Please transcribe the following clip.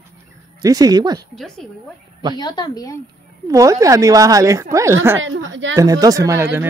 Sí, sigue igual. Yo sigo igual. Y yo también. Vos ya ni vas a la escuela. No, hombre, no, ya Tenés 2 semanas de tener.